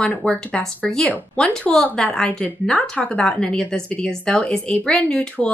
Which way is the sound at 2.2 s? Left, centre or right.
Left.